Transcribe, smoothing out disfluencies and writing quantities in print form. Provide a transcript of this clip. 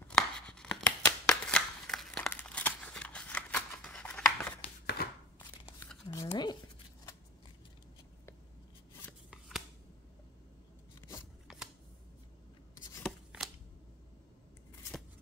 All right.